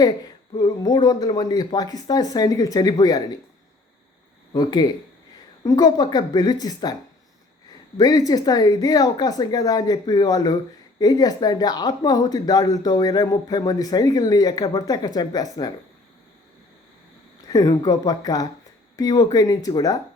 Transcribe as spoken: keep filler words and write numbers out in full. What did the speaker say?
మూడు వందల మంది పాకిస్తాన్ సైనికులు చనిపోయారని. ఓకే, ఇంకో పక్క బెలూచిస్తాన్ బెలూచిస్తాన్ ఇదే అవకాశం కదా అని చెప్పి వాళ్ళు ఏం చేస్తారంటే ఆత్మాహుతి దాడులతో ఇరవై ముప్పై మంది సైనికుల్ని ఎక్కడ పడితే అక్కడ చంపేస్తున్నారు. ఇంకో పక్క పీఓకే నుంచి కూడా.